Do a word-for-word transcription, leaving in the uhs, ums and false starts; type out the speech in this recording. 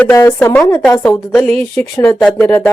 ಸಮಾನತಾ ಸೌಧದಲ್ಲಿ ಶಿಕ್ಷಣ ತಜ್ಞರಾದ.